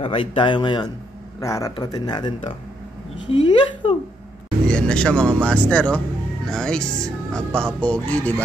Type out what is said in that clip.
Ride tayo ngayon. Raratratin natin to. Yahoo! Yan na siya mga master, oh. Nice. Napaka-pogi, di ba?